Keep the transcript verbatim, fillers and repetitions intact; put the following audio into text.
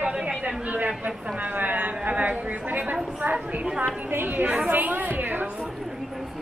We have to meet up with some of our, of our group, but it was lovely talking to you. Thank you.